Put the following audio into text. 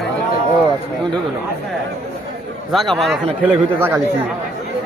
ও আচ্ছা। তুমি ঢুকলো জায়গা পাওয়া যাচ্ছে না, ঠেলে ঘুরতে জায়গা লিখি।